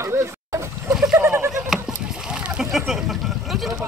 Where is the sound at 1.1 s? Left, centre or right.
Right.